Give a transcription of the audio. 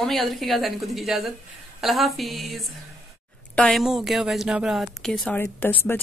में याद रखिएगा, ज़ैन को दीजिए इजाज़त, अल्लाह हाफिज़। टाइम हो गया हुआ है जनाब रात के 10:30 बजे।